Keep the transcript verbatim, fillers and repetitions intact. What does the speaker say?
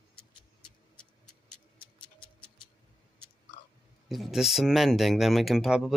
If there's some mending, then we can probably.